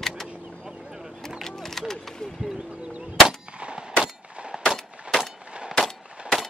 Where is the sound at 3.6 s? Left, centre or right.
Right.